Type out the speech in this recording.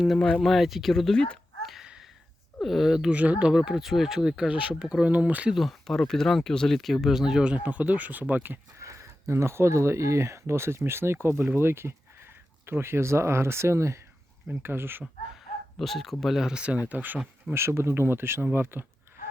Не має, має тільки родовід. Дуже добре працює. Чоловік каже, що по кров'яному сліду пару підранків залітких безнадіжних находив, що собаки не знаходили. І досить міцний кобель, великий, трохи заагресивний. Він каже, що досить кобель агресивний. Так що ми ще будемо думати, чи нам варто.